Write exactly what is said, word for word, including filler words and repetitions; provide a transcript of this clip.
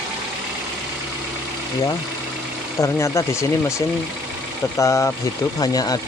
Ya, ternyata di sini mesin tetap hidup, hanya ada.